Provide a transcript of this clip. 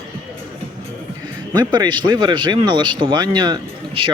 Ми перейшли в режим налаштування.